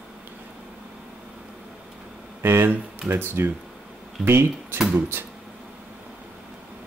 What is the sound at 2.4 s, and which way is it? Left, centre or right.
Speech, right.